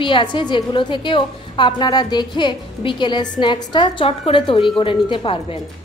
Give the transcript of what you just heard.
আছে যেগুলো থেকেও আপনারা দেখে বিকেলের স্ন্যাক্সটা চট করে তৈরি করে নিতে পারবেন।